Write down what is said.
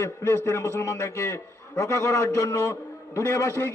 ফিলিস্তিনের মুসলমানদেরকে রক্ষা করার জন্য দুনিয়াবাসী।